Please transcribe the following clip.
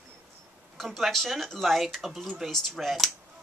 complexion like a blue-based red.